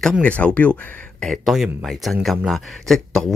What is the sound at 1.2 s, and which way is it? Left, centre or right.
A man's voice, centre.